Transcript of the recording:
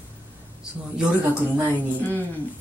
その夜が来る前に。